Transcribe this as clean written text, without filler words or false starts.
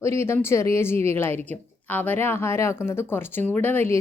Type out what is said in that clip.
ഒരുവിധം ചെറിയ ജീവികളായിരിക്കും. അവരെ ആഹാരമാക്കുന്നത് കുറച്ചും കൂടെ വലിയ.